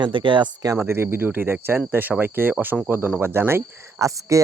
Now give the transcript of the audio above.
এখান থেকে আজকে আমাদের এই ভিডিওটি দেখছেন, তাই সবাইকে অসংখ্য ধন্যবাদ জানাই। আজকে।